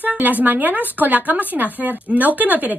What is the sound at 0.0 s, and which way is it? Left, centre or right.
A woman's voice, right.